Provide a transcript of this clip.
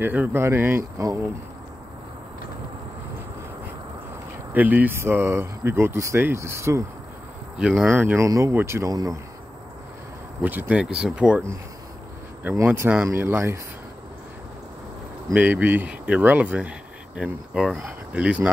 Everybody ain't, at least we go through stages too. You learn, you don't know what you don't know. What you think is important at one time in your life may be irrelevant, and or at least not.